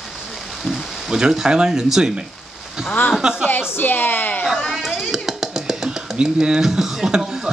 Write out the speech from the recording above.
我觉得台湾人最美。啊，谢谢。明天换。